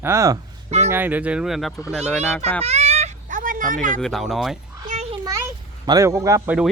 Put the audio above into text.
อ้าวเป็นไง เดี๋ยวเจอเพื่อนรับชมกันได้เลยนะครับ ครับนี่ก็คือเต่าน้อย ไงเห็นไหม มาเร็วครับไปดู